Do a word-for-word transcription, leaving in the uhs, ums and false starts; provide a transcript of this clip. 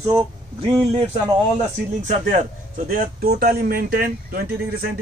So green leaves and all the seedlings are there. So they are totally maintained twenty degrees centigrade.